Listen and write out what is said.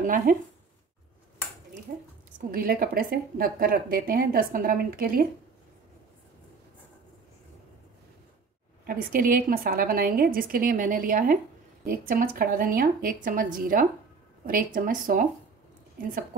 करना है। इसको गीले कपड़े से ढककर रख देते हैं 10-15 मिनट के लिए। अब इसके लिए एक मसाला बनाएंगे, जिसके लिए मैंने लिया है 1 चम्मच खड़ा धनिया, 1 चम्मच जीरा और 1 चम्मच सौंफ। इन सबको